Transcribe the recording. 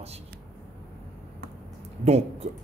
Donk,